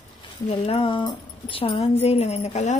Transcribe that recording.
இதெல்லாம் சான்ஸே இல்லைங்க. இந்த கலர்.